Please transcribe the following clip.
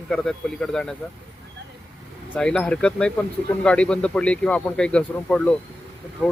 करतायत पलीकडे जाण्याचा. जायला हरकत नाही, पण चुकून गाडी बंद पडली किंवा आपण काही घसरून पडलो तर.